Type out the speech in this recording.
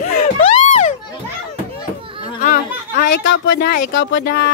Ikaw po na, ikaw po na.